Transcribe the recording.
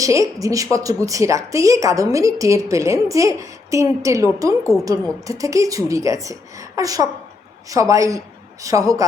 সে জিনিসপত্র গুছিয়ে রাখতে গিয়ে কাদম্বিনী টের পেলেন যে তিনটে লোটন কৌটোর মধ্যে থেকেই চুরি গেছে। আর সবাই সহ।